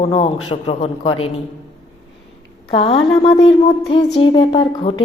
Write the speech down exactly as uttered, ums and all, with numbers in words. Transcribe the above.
কোনো অংশগ্রহণ করেনি। কাল আমাদের মধ্যে যে ব্যাপার ঘটে।